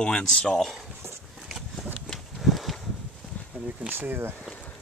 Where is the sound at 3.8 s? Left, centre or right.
Right.